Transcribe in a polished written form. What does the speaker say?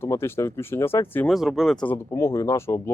Автоматичне відключення секції. Ми зробили це за допомогою нашого блоку.